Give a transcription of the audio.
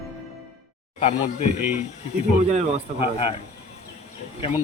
তার মধ্যে এই তিথি ভোজনের ব্যবস্থা করা হয়েছে। হ্যাঁ, কেমন?